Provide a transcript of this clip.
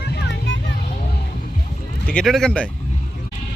Ticket എടുക്കണ്ടേ?